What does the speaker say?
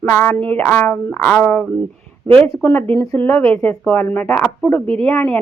వేసుకున్న దినుసుల్లో వేసేసుకోవాలన్నమాట. అప్పుడు బిర్యానీ.